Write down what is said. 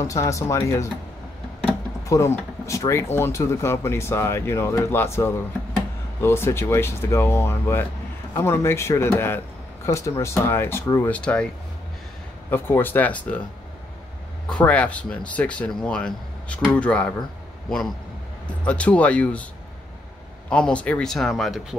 Sometimes somebody has put them straight onto the company side. You know, there's lots of other little situations to go on, but I'm going to make sure that that customer side screw is tight. Of course, that's the Craftsman 6-in-1 screwdriver, a tool I use almost every time I deploy.